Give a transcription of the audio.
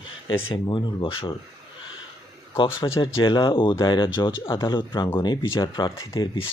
SM Moinul Bashar. Cox's Bazar জেলা ও দায়রা জজ আদালত প্রাঙ্গণে বিচার প্রার্থীদের।